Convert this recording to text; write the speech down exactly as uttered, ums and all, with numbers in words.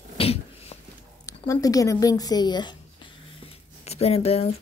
Once again, a big see ya. It's been about.